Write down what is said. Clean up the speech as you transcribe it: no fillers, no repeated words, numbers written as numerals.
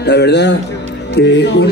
La verdad,